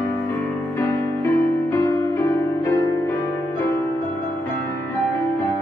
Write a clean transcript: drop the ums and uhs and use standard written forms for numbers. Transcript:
(no speech)